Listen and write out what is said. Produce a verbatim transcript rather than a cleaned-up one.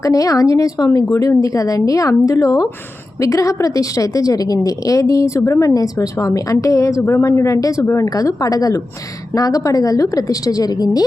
పక్కనే ఆంజనేయ స్వామి గుడి ఉంది కదండి, అందులో విగ్రహ ప్రతిష్ఠ అయితే జరిగింది. ఏది? సుబ్రహ్మణ్యేశ్వర స్వామి. అంటే సుబ్రహ్మణ్యుడు అంటే సుబ్రహ్మణ్యుడు కాదు, పడగలు, నాగపడగలు ప్రతిష్ఠ జరిగింది.